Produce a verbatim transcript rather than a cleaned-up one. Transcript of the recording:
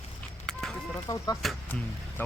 तिसरा चौथा.